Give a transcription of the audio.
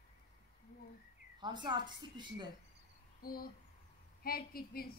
Hamsi artistlik peşinde. Bu herkes beni.